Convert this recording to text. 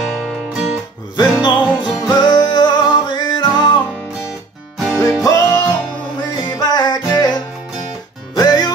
Then those loving arms, they pull me back in. There you